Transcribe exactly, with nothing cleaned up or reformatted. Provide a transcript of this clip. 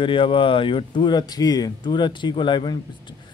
गरी अब यो टू र थ्री टू र थ्रीको लागि पनि।